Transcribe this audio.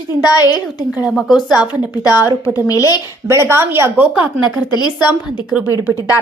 7 ತಿಂಗಳ ಮಗು ಸಾವನ್ನಪ್ಪಿದ ಆರೋಪದ ಮೇಲೆ ಬೆಳಗಾವಿಯ ಗೋಕಾಕ್ ನಗರದಲ್ಲಿ ಸಂಬಂಧಿಕರು ಬೀಡುಬಿಟ್ಟಿದ್ದಾರೆ.